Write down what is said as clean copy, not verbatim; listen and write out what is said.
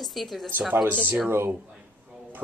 See through this So if I was competition. 0.